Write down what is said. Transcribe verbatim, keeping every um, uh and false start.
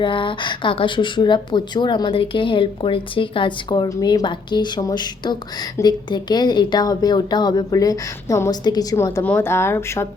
কাকা শ্বশুররা প্রচুর আমাদেরকে হেল্প করেছে কাজকর্মে, বাকি সমস্ত দিক থেকে, এটা হবে ওটা হবে বলে সমস্ত কিছু মতামত আর সব।